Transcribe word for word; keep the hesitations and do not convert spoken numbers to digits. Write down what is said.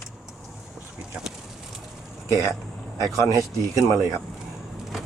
กดสวิตช์ครับ โอเคฮะไอคอน HD ขึ้นมาเลยครับ